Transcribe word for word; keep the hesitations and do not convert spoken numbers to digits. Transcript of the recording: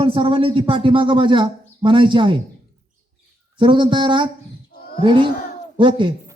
सर्वांनी ती पाठीमागं माझ्या म्हणायची आहे. सर्वजण तयार आहात? रेडी? ओके.